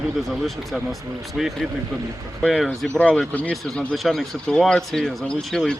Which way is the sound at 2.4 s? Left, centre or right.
Centre.